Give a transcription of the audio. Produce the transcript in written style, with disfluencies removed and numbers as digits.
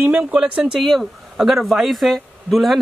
Premium collection चाहिए, अगर wife है, दुल्हन।